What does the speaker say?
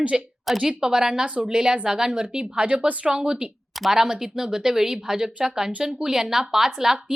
म्हणजे अजित पवारांना सोडलेल्या जागांवरती भाजप स्ट्रॉंग होती. बारामतीतनं गतवेळी भाजपच्या कांचन कुल यांना 5,30,000.